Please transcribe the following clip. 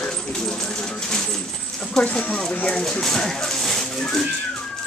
Of course I come over here and she's.